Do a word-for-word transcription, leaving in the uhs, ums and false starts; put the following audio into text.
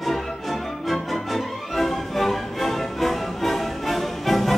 (no speech)